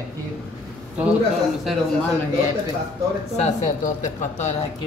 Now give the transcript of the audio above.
Aquí todos somos seres humanos y hay pastores, sacerdotes, pastores aquí.